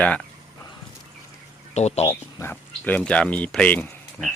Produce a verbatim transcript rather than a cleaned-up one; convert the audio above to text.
จะ โต้ตอบนะครับ เริ่มจะมีเพลงนะ